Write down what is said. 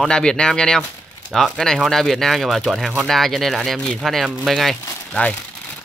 Honda Việt Nam nha anh em. Đó, cái này Honda Việt Nam nhưng mà chuẩn hàng Honda cho nên là anh em nhìn phát anh em mê ngay. Đây.